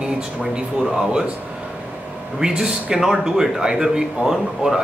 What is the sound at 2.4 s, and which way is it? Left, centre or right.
Speech, centre.